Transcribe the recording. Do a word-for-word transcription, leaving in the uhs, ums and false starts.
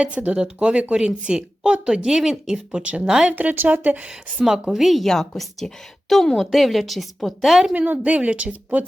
Додаткові корінці. От тоді він і починає втрачати смакові якості. Тому, дивлячись по терміну, дивлячись по